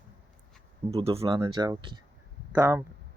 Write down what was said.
Budowlane działki. Tam.